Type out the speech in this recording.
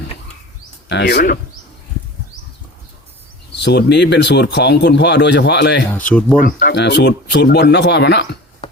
นี่มัน สูตรนี้เป็นสูตรของคุณพ่อโดยเฉพาะเลย สูตรบน สูตรบนนครมาเนาะ